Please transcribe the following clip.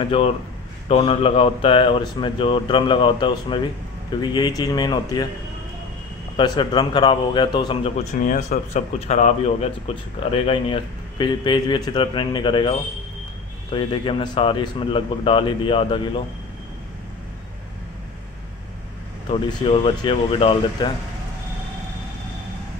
जो टोनर लगा होता है और इसमें जो ड्रम लगा होता है उसमें भी, क्योंकि यही चीज़ मेन होती है। अगर इसका ड्रम ख़राब हो गया तो समझो कुछ नहीं है, सब कुछ ख़राब ही हो गया, कुछ करेगा ही नहीं है, पेज भी अच्छी तरह प्रिंट नहीं करेगा वो। तो ये देखिए हमने सारी इसमें लगभग डाल ही दिया, आधा किलो, थोड़ी सी और बची है वो भी डाल देते हैं।